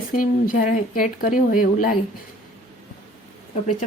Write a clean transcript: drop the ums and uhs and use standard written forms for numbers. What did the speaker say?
Ice cream જ્યારે add કરી હોય એવું લાગે. આપણે.